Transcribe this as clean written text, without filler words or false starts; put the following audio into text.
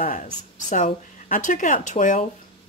Size. So I took out 12.